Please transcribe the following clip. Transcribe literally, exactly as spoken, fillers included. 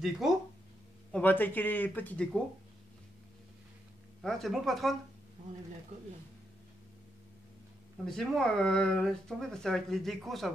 Déco. On va attaquer les petits décos. Hein, c'est bon, patronne? On enlève la colle, là. Non, mais c'est moi, euh, laisse tomber, parce qu'avec les décos, ça